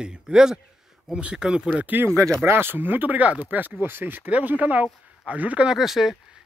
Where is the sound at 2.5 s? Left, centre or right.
Right.